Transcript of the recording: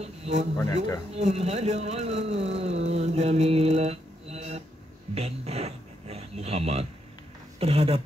Oh, ini ada. Dan bersabarlah Muhammad terhadap.